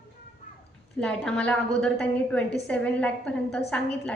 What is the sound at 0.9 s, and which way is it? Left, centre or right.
A woman's voice, centre.